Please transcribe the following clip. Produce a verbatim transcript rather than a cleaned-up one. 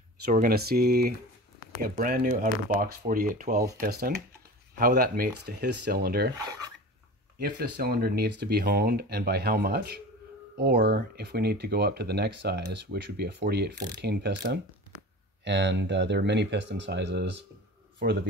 So we're gonna see a brand new out of the box forty-eight twelve piston, how that mates to his cylinder, if the cylinder needs to be honed and by how much, or if we need to go up to the next size, which would be a forty-eight fourteen piston. And uh, there are many piston sizes for the